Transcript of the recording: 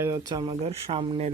হচ্ছে আমাদের সামনের।